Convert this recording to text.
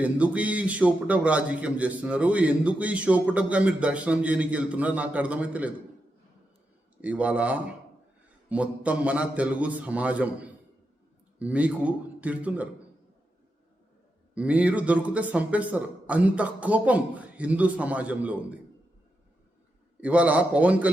ఎందుకు ఈ షోపుటప్ రాజకీయం చేస్తున్నారు? ఎందుకు ఈ షోపుటప్గా మీరు దర్శనం చేయడానికి వెళ్తున్నారు? నాకు అర్థమైతే లేదు. ఇవాళ మొత్తం మన తెలుగు సమాజం మీకు తిడుతున్నారు, మీరు దొరికితే చంపేస్తారు. అంత కోపం హిందూ సమాజంలో ఉంది. ఇవాళ పవన్ కళ్యాణ్.